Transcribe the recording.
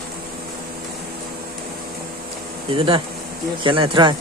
Ito da. Yes. Can I try?